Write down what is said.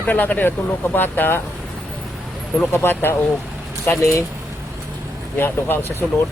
Dala kanina tulo ka bata o kani nya duha ang sa sulod.